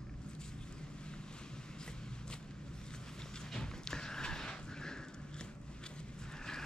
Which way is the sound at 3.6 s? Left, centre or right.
Left.